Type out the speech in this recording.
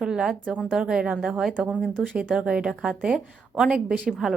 যখন তরকারি রান্না হয় তখন কিন্তু সেই তরকারিটা খাতে অনেক বেশি ভালো।